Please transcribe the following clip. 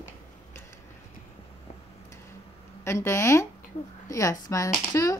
And then 2. Yes, minus 2.